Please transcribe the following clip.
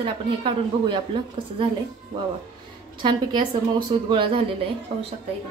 चला आपण हे काढून बघूया आपलं कसं झालंय. वा वा, छानपैकी असं मऊसूद गोळा झालेला आहे, पाहू शकता इकडे.